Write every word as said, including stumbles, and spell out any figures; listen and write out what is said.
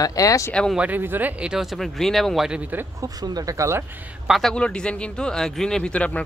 Ash এবং হোয়াইটের ভিতরে, এটা হচ্ছে আপনার গ্রিন এবং হোয়াইটের ভিতরে, খুব সুন্দর একটা কালার। পাতাগুলোর ডিজাইন কিন্তু গ্রিনের ভিতরে আপনার।